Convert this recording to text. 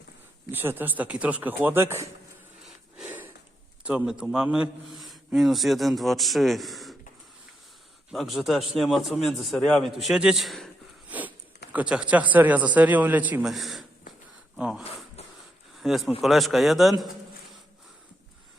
Dzisiaj też taki troszkę chłodek. Co my tu mamy? Minus 1, 2, 3. Także też nie ma co między seriami tu siedzieć. Tylko ciach, ciach, seria za serią i lecimy. O, jest mój koleżka jeden.